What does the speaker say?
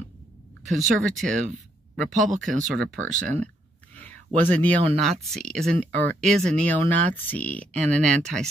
conservative Republican sort of person, was a neo-Nazi, is a neo-Nazi and an